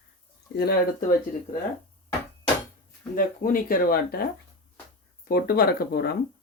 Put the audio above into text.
இதில் எடுத்து வச்சிருக்கிற இந்த கூனி கருவாட்டை போட்டு வறுக்க போகிறோம்.